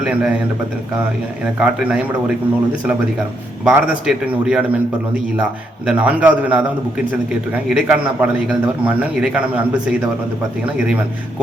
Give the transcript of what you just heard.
என்ற காற்றை நயம்பட உரைக்கும் நூல் வந்து சிலப்பதிகாரம். பாரத ஸ்டேட்டின் உரையாடும் மென்பொருள் வந்து இலா. இந்த நான்காவது வினா தான் வந்து புக்கின்ஸ் வந்து கேட்டிருக்காங்க. இடைக்காடன பாடலை இகழ்ந்தவர் மன்னன், இடைக்காடம் அன்பு செய்தவர் வந்து பார்த்தீங்கன்னா இறைவன்.